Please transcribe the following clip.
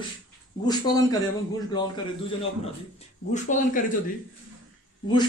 ঘুষ প্রদানকারী এবং ঘুষ গ্রহণকারী দুজনে অপরাধী। ঘুষ প্রদানকারী যদি ঘুষ